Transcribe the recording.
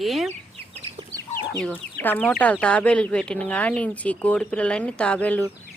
ఇగో టమోటాలు తాబేలుకి పెట్టిన కాడి నుంచి కోడి పిల్లలన్నీ తాబేలు.